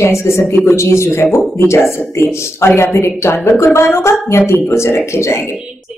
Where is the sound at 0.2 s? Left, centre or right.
Left.